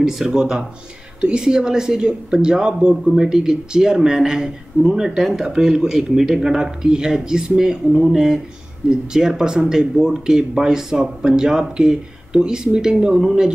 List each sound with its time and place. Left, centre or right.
0.0 s speech: centre